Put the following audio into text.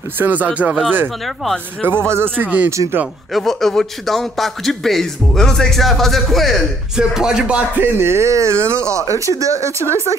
Você não sabe o que você vai fazer? Eu tô nervosa. Eu vou fazer o seguinte, então. Eu vou te dar um taco de beisebol. Eu não sei o que você vai fazer com ele. Você pode bater nele. Eu, não, ó, eu te dou isso aqui.